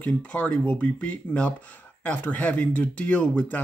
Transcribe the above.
Party will be beaten up after having to deal with